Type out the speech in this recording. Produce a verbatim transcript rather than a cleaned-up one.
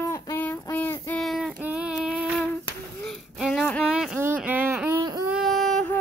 And don't.